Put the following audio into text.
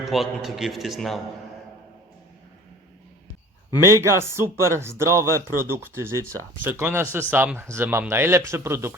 Important to give this now. Mega super zdrowe produkty życia. Przekonasz się sam, że mam najlepsze produkty.